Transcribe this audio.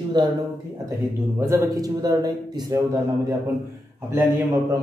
उदाहरणं होती. आता हे दोन वजाबाकीची उदाहरणं आहेत. तिसऱ्या उदाहरणामध्ये आपण आपल्या नियमाप्रमाणे.